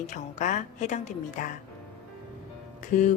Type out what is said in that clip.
경우가 해당됩니다. 그